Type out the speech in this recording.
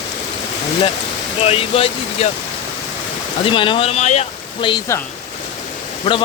നല്ല വൈബായിട്ടിരിക്കാം. അതിമനോഹരമായ പ്ലേസാണ് ഇവിടെ.